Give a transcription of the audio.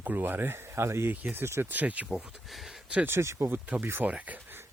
Kuluary, ale jest jeszcze trzeci powód. Trzeci powód to biforek.